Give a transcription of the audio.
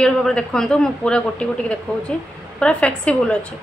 ଭାବରେ ଦେଖନ୍ତୁ, ମୁଁ ପୁରା ଗୋଟି ଗୋଟିକି ଦେଖାଉଛି, ପୁରା ଫ୍ଲେକ୍ସିବୁଲ୍ ଅଛି।